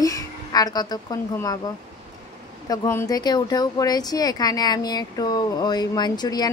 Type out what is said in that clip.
আর কতক্ষণ ঘুমাবো। তো ঘুম থেকে উঠেও পড়েছি। এখানে আমি একটু ওই মাঞ্চুরিয়ান।